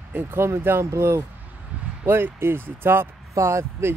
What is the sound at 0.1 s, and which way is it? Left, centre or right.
Speech, right.